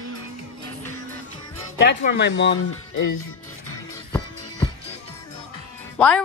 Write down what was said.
That's where my mom is. Why?